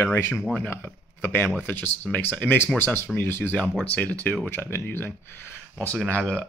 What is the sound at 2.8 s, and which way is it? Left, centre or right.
Speech, left.